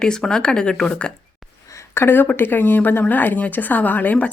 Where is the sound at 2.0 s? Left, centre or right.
Left.